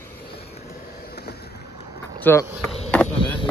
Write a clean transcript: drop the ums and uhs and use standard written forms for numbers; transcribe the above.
What's up? What's up, man?